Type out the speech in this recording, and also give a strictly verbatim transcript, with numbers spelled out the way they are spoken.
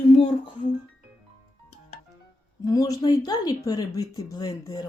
Моркву. Можна й далі перебити блендером.